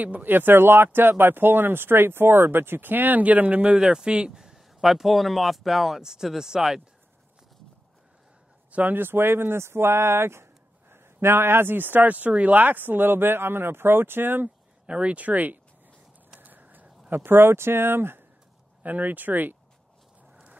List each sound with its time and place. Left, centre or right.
0.0 s speech: right
0.3 s speech: right
3.7 s speech: centre
4.4 s speech: centre
8.9 s speech: right
14.9 s speech: right
16.3 s a sound: right
17.1 s speech: right
18.8 s speech: right